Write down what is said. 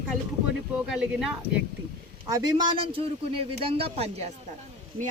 కలుపుకొని పోగలిగిన వ్యక్తి, అభిమానం చూరుకునే విధంగా పనిచేస్తారు. మీ.